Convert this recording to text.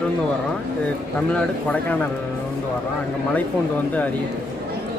இருந்து வர்றோம். இது தமிழ்நாடு கொடைக்கானல்லேருந்து வர்றோம். அங்கே மலைப்பூண்டு வந்து அதிகம்.